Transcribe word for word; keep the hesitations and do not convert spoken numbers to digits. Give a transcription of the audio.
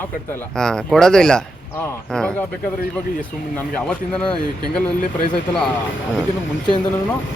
ನಾವು ಕಟ್ತಾ ಇಲ್ಲ. ಹಾಂ, ಕೊಡೋದು ಇಲ್ಲ. ಹಾ, ಇವಾಗ ಬೇಕಾದ್ರೆ ಇವಾಗ ಸುಮ್ ನಮ್ಗೆ ಅವತ್ತಿಂದನ ಈ ಕೆಂಗಲಲ್ಲಿ ಪ್ರೈಸ್ ಐತಲ್ಲ, ಅದಕ್ಕಿಂತ ಮುಂಚೆಯಿಂದನೂ.